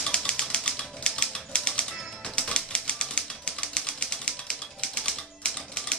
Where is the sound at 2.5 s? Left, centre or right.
Left.